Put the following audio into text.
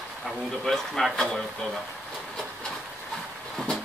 Ein wunderbares Geschmackerl hat da.